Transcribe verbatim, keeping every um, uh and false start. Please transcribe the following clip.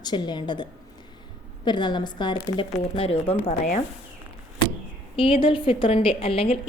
ചൊല്ലേണ്ടത്. പെരുന്നാൾ നമസ്കാരത്തിന്റെ പൂർണ്ണ രൂപം പറയാം. ഈദുൽ ഫിത്തറിന്റെ അല്ലെങ്കിൽ.